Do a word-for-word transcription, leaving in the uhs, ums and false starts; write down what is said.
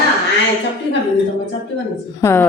চপটি খাবি না, তোমার চপটি বানিয়েছি। হ্যাঁ।